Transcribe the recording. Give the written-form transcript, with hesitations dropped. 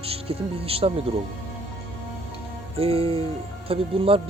Şirketin bilgi işlem müdürü oldum. Tabii bunlar.